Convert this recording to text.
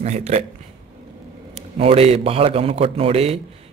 ಸ್ನೇಹಿತರೆ ನೋಡಿ, ಬಹಳ ಗಮನ ಕೊಟ್ಟು ನೋಡಿ.